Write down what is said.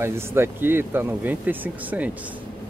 Mas isso daqui tá 95 cents.